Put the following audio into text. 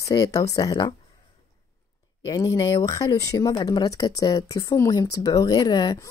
بسيطة وسهلة. يعني هنايا واخا le schéma بعض المرات كتلفوا، مهم تبعوا غير.